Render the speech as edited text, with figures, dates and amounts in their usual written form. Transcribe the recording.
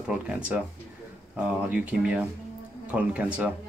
Throat cancer, leukemia, colon cancer.